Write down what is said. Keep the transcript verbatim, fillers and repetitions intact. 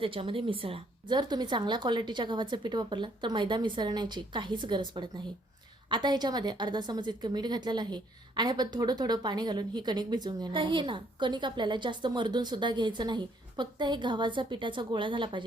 त्याच्यामध्ये मिसळा. जर तुम्ही चांगल्या क्वालिटीच्या गव्हाचं पीठ वापरलं तर मैदा मिसळण्याची काहीच गरज पडत नाही. आता ह्याच्यामध्ये अर्धा चमच इतकं मीठ घातलेलं आहे आणि आपण थोडं थोडं पाणी घालून ही कणिक भिजवून घेणार. ही ना कणिक आपल्याला जास्त मर्दून सुद्धा घ्यायचं नाही, फक्त हे गव्हाचा पिठाचा गोळा झाला पाहिजे.